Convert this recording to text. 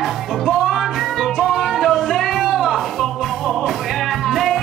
We're born to live.